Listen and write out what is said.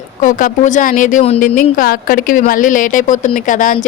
ఒక పూజ అనేది ఉండింది. ఇంకా అక్కడికి మళ్ళీ లేట్ అయిపోతుంది కదా అని.